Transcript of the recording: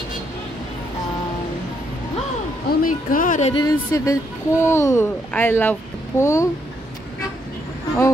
Oh my god, I didn't see the pool. I love the pool. Oh.